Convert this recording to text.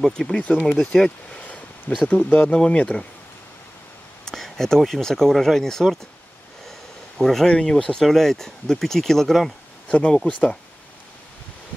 В теплице он может достигать высоту до 1 метра. Это очень высокоурожайный сорт. Урожай у него составляет до 5 килограмм с одного куста.